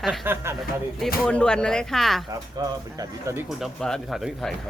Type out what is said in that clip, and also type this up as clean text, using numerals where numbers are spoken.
นะครับ รีบโอนด่วนมาเลยค่ะ ครับก็เป็นการที่ตอนนี้คุณน้ำฟ้าในถ่ายตอนนี้ถ่าย